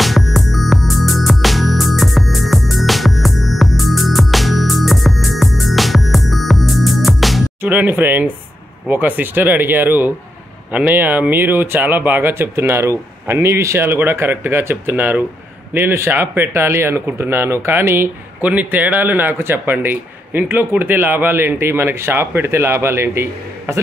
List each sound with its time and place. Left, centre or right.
0.0 s music: centre
7.6 s a man's voice: right
13.7 s a man's voice: right
15.7 s speech: right
18.4 s a man's voice: right